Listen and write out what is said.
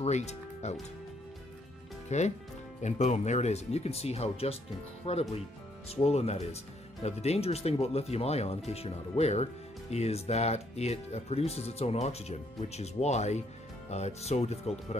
Straight out. Okay, and boom, there it is. And you can see how just incredibly swollen that is. Now, the dangerous thing about lithium ion, in case you're not aware, is that it produces its own oxygen, which is why it's so difficult to put